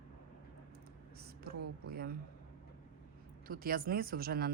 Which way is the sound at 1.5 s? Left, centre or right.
Right.